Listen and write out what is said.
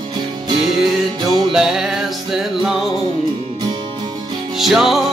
It don't last that long. Sure.